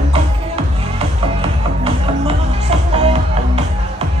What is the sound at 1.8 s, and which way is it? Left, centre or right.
Music, centre.